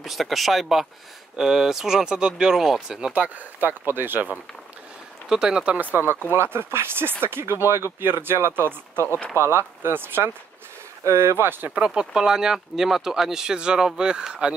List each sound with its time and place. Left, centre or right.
0.0 s speech: centre
1.3 s speech: centre
2.5 s speech: centre
3.1 s speech: right
5.3 s speech: centre
5.8 s speech: right
6.3 s speech: right
11.1 s speech: right
11.3 s speech: right
11.8 s speech: centre